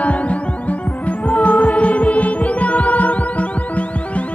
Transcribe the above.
(no speech)